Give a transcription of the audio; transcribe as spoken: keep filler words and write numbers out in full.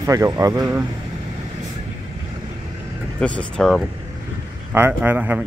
If I go other, this is terrible. I, I haven't.